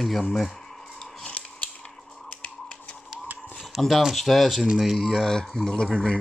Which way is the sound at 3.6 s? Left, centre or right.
Centre.